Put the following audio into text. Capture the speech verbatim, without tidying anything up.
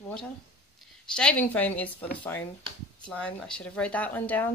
Water. Shaving foam is for the foam slime. I should have wrote that one down.